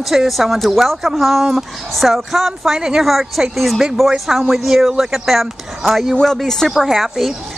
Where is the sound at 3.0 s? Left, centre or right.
Centre.